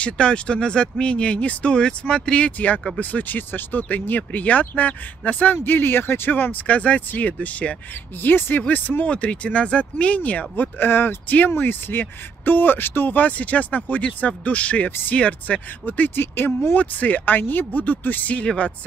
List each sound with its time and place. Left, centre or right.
0.0 s speech: left
2.5 s speech: left
8.2 s speech: left
9.1 s speech: left
10.5 s speech: left
11.5 s speech: left
13.2 s speech: left
14.9 s speech: left
15.1 s speech: left
16.7 s speech: left